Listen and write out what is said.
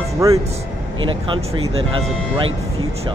Roots in a country that has a great future.